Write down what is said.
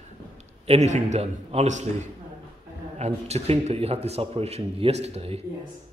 Anything done, honestly. And to think that you had this operation yesterday. Yes.